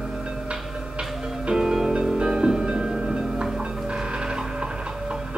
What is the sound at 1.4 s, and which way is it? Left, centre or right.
Music, centre.